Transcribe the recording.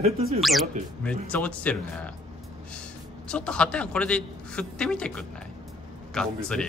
ヘッドスピード下がってる。めっちゃ落ちてるね。ちょっとハタヤンこれで振ってみてくんない？がっつり。